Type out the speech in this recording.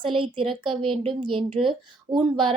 வாசலை திறக்க வேண்டும் என்று உன்.